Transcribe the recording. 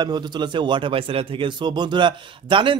হতে চলেছে ওয়াটার বাইসারিয়া থেকে। সো বন্ধুরা জানেন।